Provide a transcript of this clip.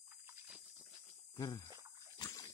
Ger.